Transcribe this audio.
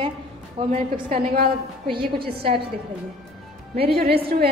और मैंने फिक्स करने के बाद आपको ये कुछ इस टाइप से दिख रही है। मेरी जो रिस्ट है।